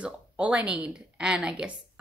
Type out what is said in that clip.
All I need, and I guess